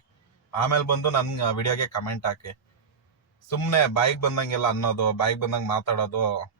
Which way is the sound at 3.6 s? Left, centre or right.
Left.